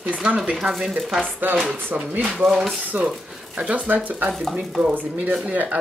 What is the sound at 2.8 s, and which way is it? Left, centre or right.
Speech, right.